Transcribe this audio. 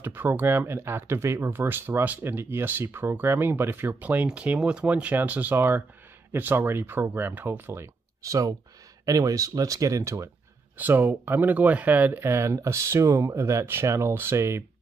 To program and activate reverse thrust in the ESC programming, but if your plane came with one, chances are it's already programmed, hopefully. So anyways, let's get into it. So I'm going to go ahead and assume that channel, say,